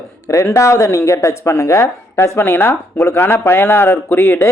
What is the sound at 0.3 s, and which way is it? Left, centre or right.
Speech, left.